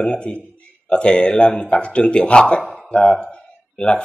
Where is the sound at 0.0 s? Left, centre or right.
Centre.